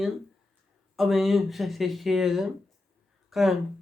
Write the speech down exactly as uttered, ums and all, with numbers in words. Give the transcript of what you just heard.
Abone seçiyorum. Kanal.